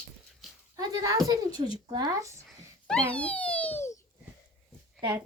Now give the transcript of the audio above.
Hadi dans edin çocuklar. Ben.